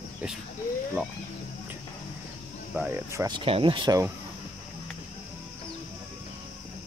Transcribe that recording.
It's blocked by a trash can, so.